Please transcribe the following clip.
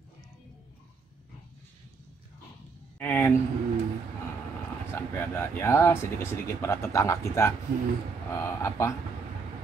Nah, sampai ada ya sedikit-sedikit para tetangga kita apa.